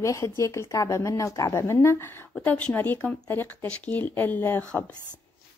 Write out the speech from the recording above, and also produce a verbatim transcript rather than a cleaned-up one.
واحد ياكل كعبه منا وكعبه منا. وتو باش نوريكم طريقه تشكيل الخبز.